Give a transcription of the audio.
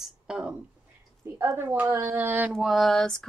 The other one was